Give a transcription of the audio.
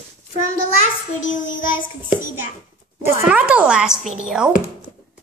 From the last video, you guys could see that. That's not the last video.